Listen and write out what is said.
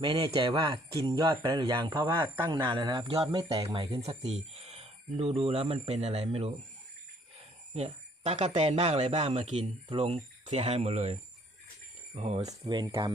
ไม่แน่ใจว่ากินยอดไปแล้วหรือยังเพราะว่าตั้งนานแล้วนะครับ ยอดไม่แตกใหม่ขึ้นสักที ดูแล้วมันเป็นอะไรไม่รู้ เนี่ยตั๊กแตนบ้างอะไรบ้างมากินลงเสียหายหมดเลย โอ้โหเวรกรรม